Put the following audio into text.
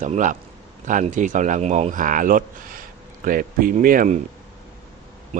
สำหรับท่านที่กำลังมองหารถ เกรดพรีเมียม